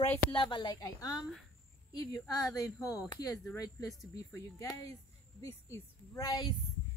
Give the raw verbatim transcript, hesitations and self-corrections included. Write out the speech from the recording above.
Rice lover like I am? If you are, then oh, here's the right place to be for you guys. This is rice.